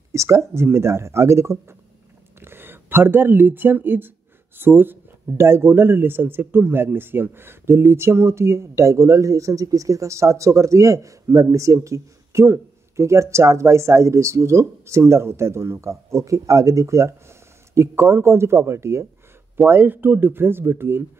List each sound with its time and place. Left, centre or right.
0.1 s a man's voice: right